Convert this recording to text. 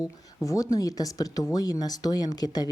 Водної та спиртової настоянки та